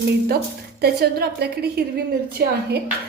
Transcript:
मिळतं. त्याच्यानंतर आपल्याकडे हिरवी मिरची आहे.